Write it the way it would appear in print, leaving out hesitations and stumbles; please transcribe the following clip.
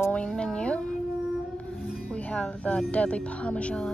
Halloween menu. We have the Deadly Parmesan.